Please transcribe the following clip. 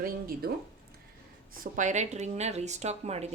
Ring ಇದು. So pyrite ರಿಂಗ್ನ restock ಮಾಡಿದ್ದೀನಿ.